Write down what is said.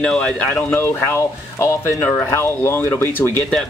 I don't know how often or how long it'll be till we get that.